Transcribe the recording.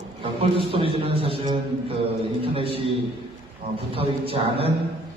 그러니까 cold storage는 사실은 그 인터넷이 붙어 있지 않은.